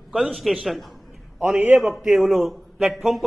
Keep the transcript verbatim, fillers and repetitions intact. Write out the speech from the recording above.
કયું સ્ટેશન? અને એ વખતે ઓલો પ્લેટફોર્મ.